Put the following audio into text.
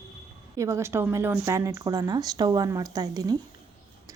ಇವಾಗ ಸ್ಟವ್ ಮೇಲೆ ಒಂದು ಪ್ಯಾನ್ ಇಟ್ಕೊಳ್ಳೋಣ. ಸ್ಟವ್ ಆನ್ ಮಾಡ್ತಾ ಇದ್ದೀನಿ.